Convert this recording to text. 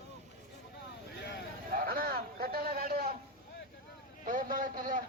ಅಣ್ಣ, ಕಟ್ಟಣ ಗಾಡಿ. ಜಿಲ್ಲೆ.